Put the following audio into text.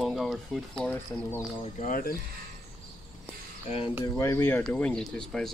Along our food forest and along our garden. And the way we are doing it is by